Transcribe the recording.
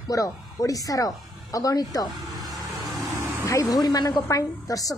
ମୋର ଓଡ଼ିଶାର ଅଗଣିତ ଭାଇ ଭଉଣୀମାନଙ୍କ ପାଇଁ, ଦର୍ଶକ।